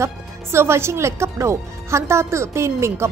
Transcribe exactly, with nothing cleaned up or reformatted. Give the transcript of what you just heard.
Dựa vào chênh lệch cấp độ, hắn ta tự tin mình có.